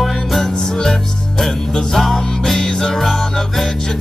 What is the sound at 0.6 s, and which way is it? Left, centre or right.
Music, centre.